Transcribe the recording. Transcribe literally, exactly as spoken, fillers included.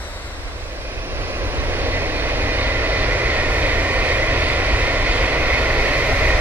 (no speech)